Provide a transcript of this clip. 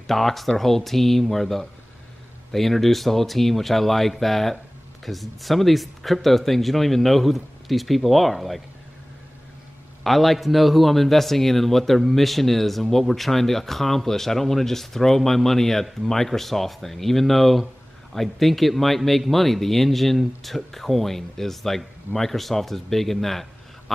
Docs their whole team, where they introduce the whole team, which I like that, because some of these crypto things, you don't even know who these people are. Like, I like to know who I'm investing in and what their mission is and what we're trying to accomplish. I don't want to just throw my money at the Microsoft thing, even though I think it might make money. The Enjin coin is like, Microsoft is big in that.